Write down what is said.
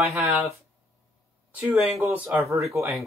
I have two angles are vertical angles.